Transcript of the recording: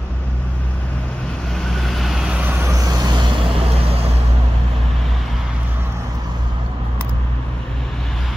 (no speech)